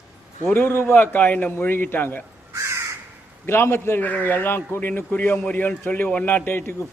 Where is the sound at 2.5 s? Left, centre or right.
Right.